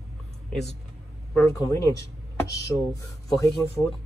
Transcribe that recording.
It's very convenient. So for heating food.